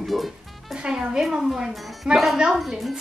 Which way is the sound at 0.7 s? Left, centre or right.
Right.